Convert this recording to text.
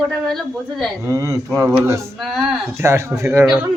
ওটা বেরোলো বোঝা যায় না। তোমার বললে না। বেরোলো। কেমন।